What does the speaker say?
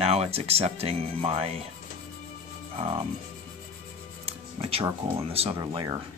Now it's accepting my charcoal in this other layer.